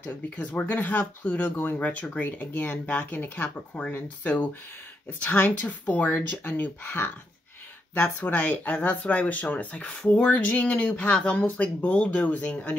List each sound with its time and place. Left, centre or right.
0.0 s speech: left
5.2 s speech: left